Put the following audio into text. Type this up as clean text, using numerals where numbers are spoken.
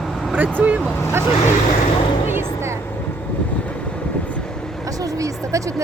Працюємо. А що ж ви їсте? А що ж ви їсте? Та чуть не.